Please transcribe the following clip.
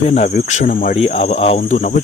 ವೀಕ್ಷಣೆ ಮಾಡಿ ಆ ಒಂದು ನವ.